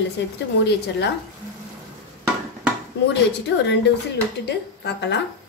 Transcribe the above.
இதில் சேர்த்துட்டு மூடி வச்சிடலாம். மூடி வச்சுட்டு ஒரு 2 விசில் விட்டுட்டு பார்க்கலாம்.